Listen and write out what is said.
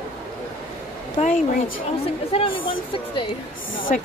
Bye, Rachel. I was like, is that only 160?